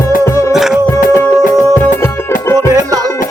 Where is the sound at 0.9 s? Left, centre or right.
Left.